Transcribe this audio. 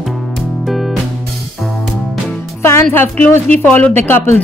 Fans have closely followed the couple's